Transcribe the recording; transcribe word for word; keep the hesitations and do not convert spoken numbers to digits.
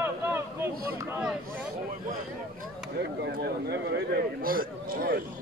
Neka, ne mora, ide.